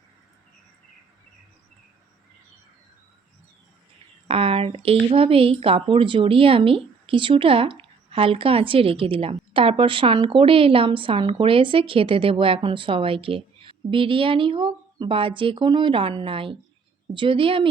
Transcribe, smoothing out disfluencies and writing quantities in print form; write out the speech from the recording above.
আর এইভাবেই কাপড় জড়িয়ে আমি কিছুটা হালকা আঁচে রেখে দিলাম। তারপর স্নান করে এলাম। স্নান করে এসে খেতে দেবো এখন সবাইকে। বিরিয়ানি হোক বা যে কোনো রান্নায় যদি আমি।